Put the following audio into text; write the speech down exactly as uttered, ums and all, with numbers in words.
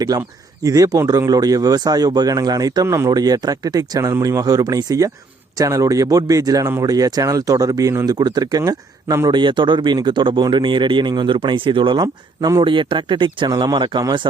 கேட்டுக்கலாம். இதே போன்ற உங்களுடைய விவசாய உபகரணங்கள் அனைத்தும் நம்மளுடைய Tractor Tech channel மூலியமாக விற்பனை செய்ய சேனலுடைய போர்ட் பேஜில் நம்மளுடைய சேனல் தொடர்பு எண் வந்து கொடுத்துருக்கேங்க. நம்மளுடைய தொடர்பு எண்ணுக்கு தொடர்பு கொண்டு நேரடியாக நீங்கள் வந்து விற்பனை செய்து கொள்ளலாம். நம்மளுடைய டிராக்டர்டெக் சேனலை மறக்காமல்.